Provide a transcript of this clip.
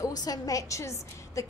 Also matches the